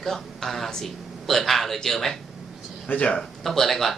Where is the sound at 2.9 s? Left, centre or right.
Left.